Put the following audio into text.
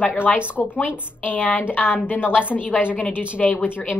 About your LiveSchool points, and then the lesson that you guys are going to do today with your